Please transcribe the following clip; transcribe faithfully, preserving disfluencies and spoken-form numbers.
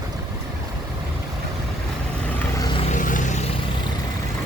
(no speech)